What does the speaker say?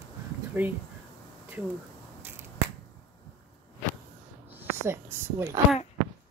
3, 2, 6. Wait. Alright.